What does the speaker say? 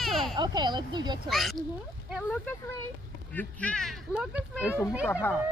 Okay, let's do your turn. And look this way. Look this way. Look at her.